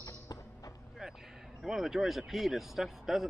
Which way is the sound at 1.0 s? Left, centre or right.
Centre.